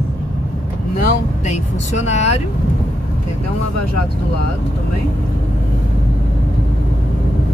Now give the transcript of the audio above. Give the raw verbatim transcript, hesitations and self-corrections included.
Não tem funcionário. Tem até um lava-jato do lado também.